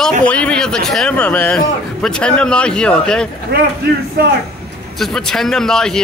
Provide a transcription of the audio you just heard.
Stop waving at the camera, man. Pretend I'm not here, okay? Ref, you suck. Just pretend I'm not here.